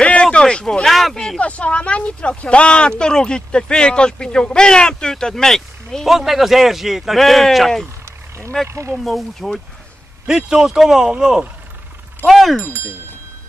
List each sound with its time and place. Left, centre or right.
0.0 s a sound: centre
0.8 s speech: centre
1.4 s speech: left; by 6.0 s centre
6.0 s speech: centre
8.6 s speech: right
8.9 s speech: centre
10.2 s speech: centre
12.6 s speech: right